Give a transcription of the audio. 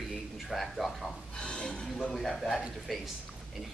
Createandtrack.com. And you literally have that interface, and you